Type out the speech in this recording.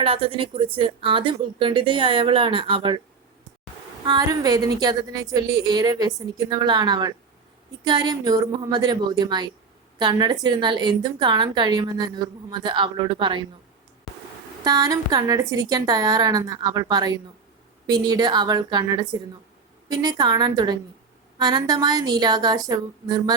പ്പെടാത്തതിനെക്കുറിച്ച് ആദ്യം ഉത്കണ്ഠിതയായവളാണ് അവൾ. ആരും വേദനിക്കാത്തതിനെച്ചൊല്ലി ഏറെ വ്യസനിക്കുന്നവളാണവൾ. ഇക്കാര്യം നൂർ മുഹമ്മദിന് ബോധ്യമായി. കണ്ണടച്ചിരുന്നാൽ എന്തും കാണാൻ കഴിയുമെന്ന് നൂർ മുഹമ്മദ് അവളോട് പറയുന്നു. താനും കണ്ണടച്ചിരിക്കാൻ തയ്യാറാണെന്ന് അവൾ പറയുന്നു. പിന്നീട് അവൾ കണ്ണടച്ചിരുന്നു. പിന്നെ കാണാൻ തുടങ്ങി. അനന്തമായ നീലാകാശവും നിർമ്മല.